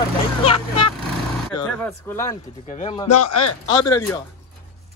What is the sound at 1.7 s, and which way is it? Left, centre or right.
Speech, centre.